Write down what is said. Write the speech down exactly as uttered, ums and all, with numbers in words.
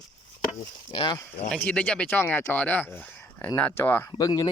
เอาทั้งที่ได้จะไปช่องหน้าจอเด้อ หน้าจอเบิ่งอยู่ใน